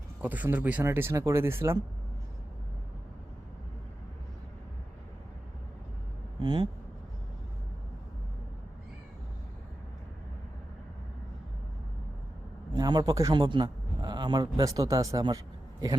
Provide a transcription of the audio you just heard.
কত সুন্দর বিছানা টিছানা করে দিছিলাম। হুম। আমার পক্ষে সম্ভব না, আমার ব্যস্ততা আছে, আমার এখানে।